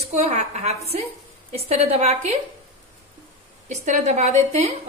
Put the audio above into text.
इसको हाथ से इस तरह दबा के इस तरह दबा देते हैं।